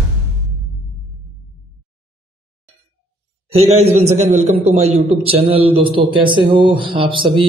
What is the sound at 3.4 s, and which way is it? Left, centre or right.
A man's voice, right.